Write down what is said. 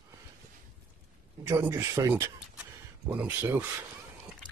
John just found one himself.